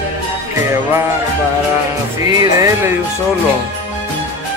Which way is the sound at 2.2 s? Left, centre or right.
Centre.